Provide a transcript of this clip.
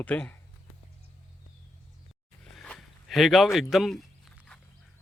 होते. हे गाव एकदम.